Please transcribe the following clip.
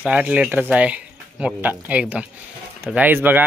60 लिटरचा आहे, मोठा एकदम. तर गाईज बघा.